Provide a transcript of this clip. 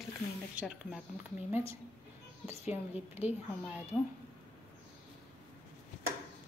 الكميمات شارك معكم الكميمات، درت فيهم les plis هما هادو.